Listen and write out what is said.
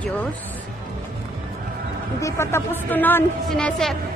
Diyos. Hindi pa tapos to nun. Sinesek.